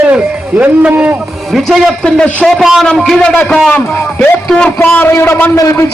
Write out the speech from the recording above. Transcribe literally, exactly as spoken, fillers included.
എന്നും വിജയത്തിന്റെ സോപാനം കീഴടക്കാം. ബേത്തൂർ പാറയുടെ മണ്ണിൽ.